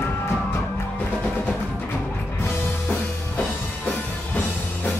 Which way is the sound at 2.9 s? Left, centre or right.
Left.